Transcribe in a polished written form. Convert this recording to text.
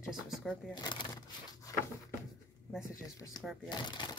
Just for Scorpio. Messages for Scorpio.